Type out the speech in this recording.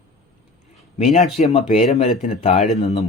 മീനാക്ഷിയമ്മ പേരമരത്തിന് താഴെ നിന്ന്.